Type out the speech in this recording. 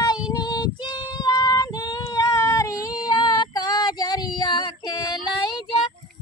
नीचे अंधियारिया कजरिया खेलै।